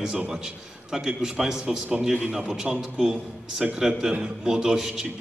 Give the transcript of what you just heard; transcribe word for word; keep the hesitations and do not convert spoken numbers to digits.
Zorganizować. Tak jak już Państwo wspomnieli na początku, sekretem młodości.